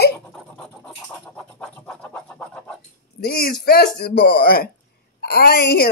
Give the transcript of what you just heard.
These Festus, boy, I ain't hit.